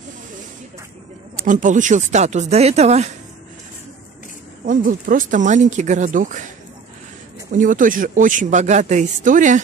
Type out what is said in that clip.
Он получил статус. До этого он был просто маленький городок. У него тоже очень богатая история.